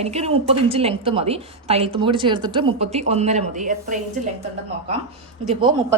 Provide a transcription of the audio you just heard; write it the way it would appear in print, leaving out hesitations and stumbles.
എനിക്കൊരു 30 inch length മതി. തയ്യൽ തുമ്പ് കൂടി ചേർത്തിട്ട് 31.5 മതി. എത്ര ഇഞ്ച് ലെങ്ത് ഉണ്ടെന്ന് നോക്കാം. ഇതിപ്പോൾ